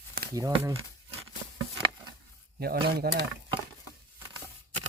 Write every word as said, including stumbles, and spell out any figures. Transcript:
กี่นอหนึ่ง เดี๋ยวเอานอนี้ก็ได้